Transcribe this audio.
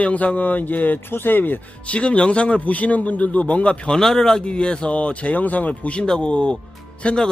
영상은 이제 초세에 지금 영상을 보시는 분들도 뭔가 변화를 하기 위해서 제 영상을 보신다고 생각을.